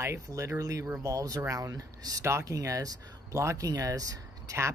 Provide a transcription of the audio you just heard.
Life literally revolves around stalking us, blocking us, tapping.